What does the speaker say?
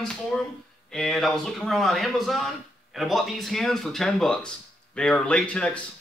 For them, and I was looking around on Amazon, and I bought these hands for 10 bucks. They are latex.